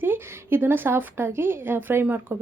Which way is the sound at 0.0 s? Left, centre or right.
Right.